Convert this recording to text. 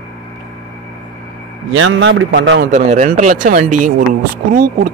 ஏன் தான் இப்படி பண்ணுறாங்க தருங்க. 2.5 லட்சம் வண்டி ஒரு ஸ்க்ரூ கொடுத்து.